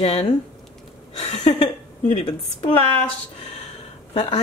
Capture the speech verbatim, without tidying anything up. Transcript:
You can even splash. But I